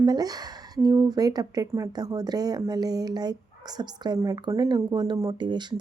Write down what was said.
ಆಮೇಲೆ ನೀವು wait update ಮಾಡ್ತಾ ಹೋದರೆ, ಆಮೇಲೆ ಲೈಕ್ ಸಬ್ಸ್ಕ್ರೈಬ್ ಮಾಡಿಕೊಂಡ್ರೆ ನನಗೂ ಒಂದು ಮೋಟಿವೇಶನ್.